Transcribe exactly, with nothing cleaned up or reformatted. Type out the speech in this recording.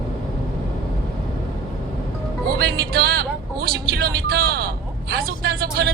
오백 미터 앞 오십 킬로미터 과속 단속하는.